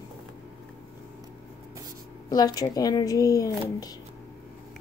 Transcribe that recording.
Electric Energy and.